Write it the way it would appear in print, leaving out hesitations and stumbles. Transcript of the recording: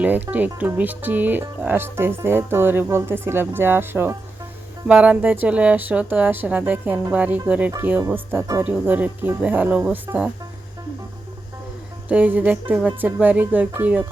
একটু একটু বৃষ্টি আসতেছে, তো ওরে বলতেছিলাম যে আসো বারান্দায় চলে আসো, তো আসে না। দেখেন বাড়ি ঘরের কি অবস্থা, বাড়ি ঘরের কি বেহাল অবস্থা। তো এই যে দেখতে পাচ্ছেন বাড়িঘর কীরকম।